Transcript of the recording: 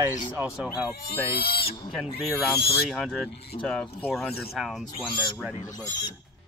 Size also helps. They can be around 300 to 400 pounds when they're ready to butcher.